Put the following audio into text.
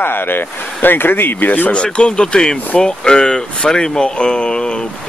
È incredibile. In un secondo tempo faremo.